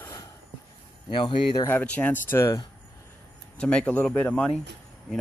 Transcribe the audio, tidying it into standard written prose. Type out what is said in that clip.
You know, he'll either have a chance to make a little bit of money.